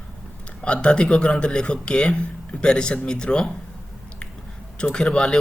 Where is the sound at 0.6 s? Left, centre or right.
Centre.